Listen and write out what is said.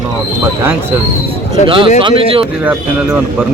ತುಂಬ thanks ಹೇಳ್ತೀನಿ. ಈಗ ಸ್ವಾಮೀಜಿ ವ್ಯಾಪ್ತಿನಲ್ಲಿ ಒಂದು.